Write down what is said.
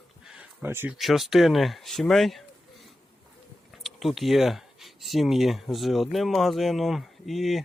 Значить, частини сімей. Тут є сім'ї з одним магазином і